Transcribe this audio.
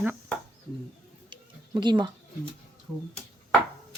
เนาะ มากินบ่ คุ้ม.